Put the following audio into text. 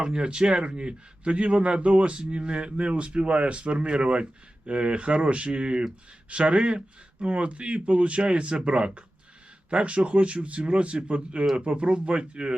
Червні, тоді вона до осені не успіває сформувати хороші шари, от, і виходить брак. Так що хочу в цьому році попробувати.